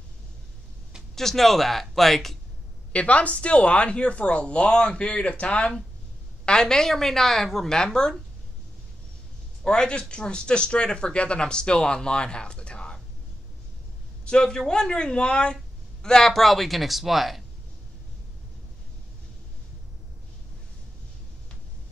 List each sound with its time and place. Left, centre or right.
1.1 s speech: centre
2.9 s a woman's voice: left
9.6 s speech: centre
14.2 s a woman's voice: centre